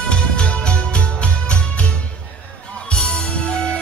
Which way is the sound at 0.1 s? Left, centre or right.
Left.